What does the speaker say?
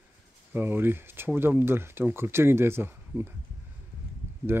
우리 초보자분들 좀 걱정이 돼서 이제.